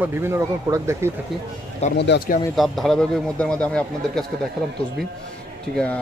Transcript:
বিভিন্ন রকম প্রোডাক্ট দেখিয়ে থাকি, তার মধ্যে আজকে আমি তার ধারাবাহিকের মধ্যে আমি আপনাদেরকে আজকে দেখালাম তসবি। ঠিক।